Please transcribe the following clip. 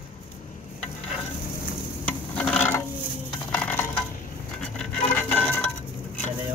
Yan na.